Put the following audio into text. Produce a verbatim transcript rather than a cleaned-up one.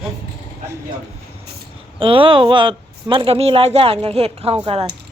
อันเดียว เออว่ามันก็มีหลายอย่างอยากเฮ็ดเข้ากันได้